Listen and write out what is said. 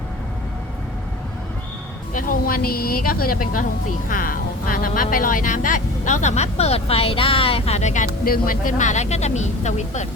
กระทงวันนี้ก็คือจะเป็นกระทงสีขาวค่ะ สามารถไปลอยน้ำได้ เราสามารถเปิดไฟได้ค่ะ โดยการดึงมันขึ้นมาแล้วก็จะมีสวิตช์เปิด